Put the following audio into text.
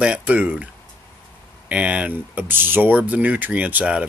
That food and absorb the nutrients out of